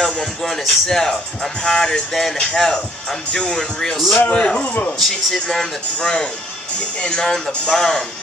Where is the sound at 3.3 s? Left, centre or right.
Centre.